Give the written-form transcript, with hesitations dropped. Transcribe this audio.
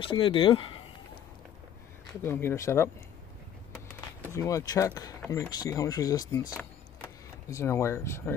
First thing I do, get the ohmmeter set up. If you want to check and see how much resistance is in our wires.